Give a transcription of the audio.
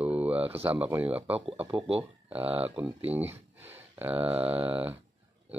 Kasama ko yung apo ko, kunting.